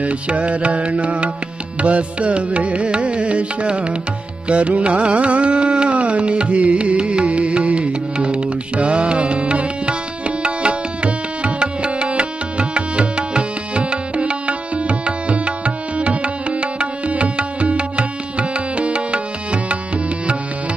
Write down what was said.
Sharana Basavesha Karunanidhi Kosha.